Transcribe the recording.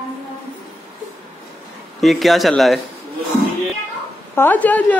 ये क्या चल रहा है? आजा आजा।